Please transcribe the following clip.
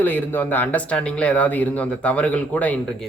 இருந்து வந்த அண்டர்ஸ்டாண்டிங்கில் ஏதாவது இருந்து வந்த தவறுகள் கூட இன்றைக்கு.